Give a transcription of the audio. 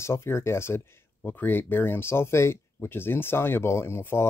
Sulfuric acid will create barium sulfate, which is insoluble and will fall